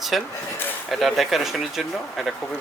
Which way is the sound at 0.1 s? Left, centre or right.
Centre.